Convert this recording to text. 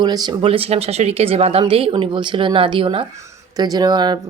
বলেছিলাম শাশুড়িকে যে বাদাম দিই, উনি বলছিল না দিও না, তো এর জন্য আর।